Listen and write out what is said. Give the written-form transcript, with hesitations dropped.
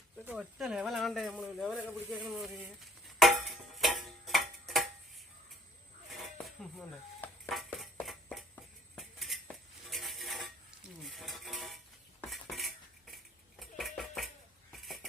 ഇതൊക്കെ ഒറ്റ ലെവലാണ്ടേ, നമ്മൾ ലെവലൊക്കെ പിടിച്ചേക്കണം പറഞ്ഞു കഴിഞ്ഞാൽ.